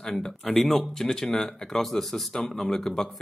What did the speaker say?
And இன்னும் சின்ன சின்ன across the system நம்மளுக்கு பக்.